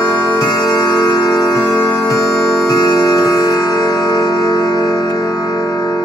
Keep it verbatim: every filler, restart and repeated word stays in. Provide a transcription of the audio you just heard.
(no speech)